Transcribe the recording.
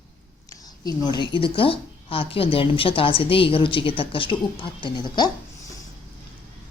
ಈಗ ನೋಡಿರಿ, ಇದಕ್ಕೆ ಹಾಕಿ ಒಂದು 2 ನಿಮಿಷ ತಾಸಿದೆ. ಈಗ ರುಚಿಗೆ ತಕ್ಕಷ್ಟು ಉಪ್ಪು ಹಾಕ್ತೇನೆ ಇದಕ್ಕೆ.